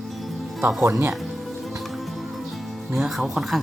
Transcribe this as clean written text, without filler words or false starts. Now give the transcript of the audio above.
ต่อผลเนี่ย เนื้อเขาค่อนข้าง